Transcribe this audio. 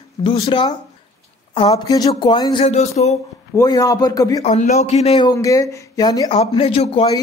दूसरा, आपके जो कॉइन्स है दोस्तों वो यहाँ पर कभी अनलॉक ही नहीं होंगे, यानी आपने जो कॉइन